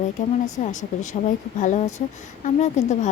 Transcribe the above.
কেমন আছো? আশা করি সবাই খুব ভালো আছো। আমরাও কিন্তু ভালো।